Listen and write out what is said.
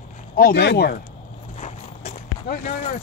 Oh, they were. No.